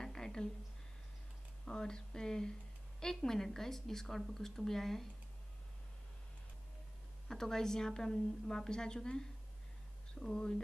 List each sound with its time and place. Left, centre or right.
0.0 s a sound: centre
1.7 s a woman's voice: centre
7.2 s a woman's voice: centre
10.3 s a woman's voice: centre